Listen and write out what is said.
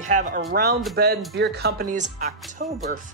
Have Around the Bend Beer Company's Oktoberfest.